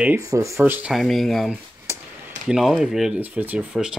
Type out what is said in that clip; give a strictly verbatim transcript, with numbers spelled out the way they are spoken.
For first timing, um, you know, if you're if it's your first time.